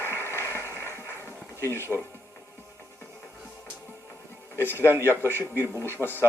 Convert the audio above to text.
İkinci soru. Eskiden yaklaşık bir buluşma saati.